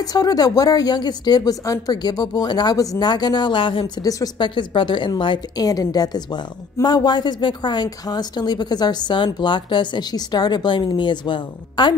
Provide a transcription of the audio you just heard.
I told her that what our youngest did was unforgivable and I was not going to allow him to disrespect his brother in life and in death as well. My wife has been crying constantly because our son blocked us and she started blaming me as well. I'm